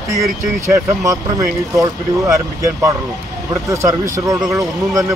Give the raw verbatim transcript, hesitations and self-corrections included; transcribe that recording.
പൂർത്തീകരിച്ചതിന് ശേഷം മാത്രമേ ഈ ടോൾ പിരിവ് ആരംഭിക്കാൻ പാടുള്ളൂ. ഇവിടുത്തെ സർവീസ് റോഡുകൾ ഒന്നും തന്നെ.